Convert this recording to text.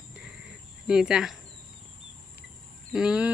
นี่จ้ะ นี่